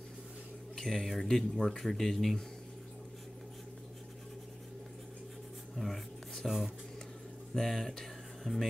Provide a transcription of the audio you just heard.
Okay, or didn't work for Disney. Alright, so that I may.